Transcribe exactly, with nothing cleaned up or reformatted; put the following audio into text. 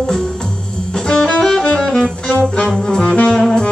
(no speech)